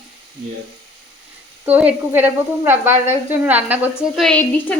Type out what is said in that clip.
তো head cook এটা প্রথম বারের জন্য রান্না করছে। তো এই ডিশটার